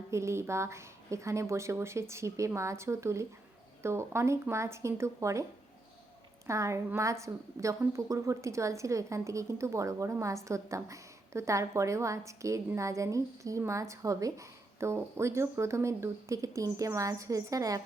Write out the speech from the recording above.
ফেলি বা এখানে বসে বসে ছিপে মাছও তুলি। তো অনেক মাছ কিন্তু পড়ে। আর মাছ যখন পুকুর ভর্তি জল ছিল এখান থেকে কিন্তু বড় বড় মাছ ধরতাম। তো তারপরেও আজকে না জানি কী মাছ হবে। তো ওই যে প্রথমে দু থেকে তিনটে মাছ হয়েছে, আর।